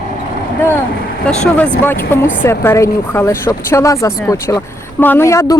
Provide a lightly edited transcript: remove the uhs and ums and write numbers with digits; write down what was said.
Да. Та що ви з батьком усе перенюхали, що пчола заскочила? Ма, ну я думаю.